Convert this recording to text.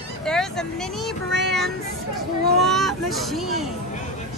There's a Mini Brands claw machine.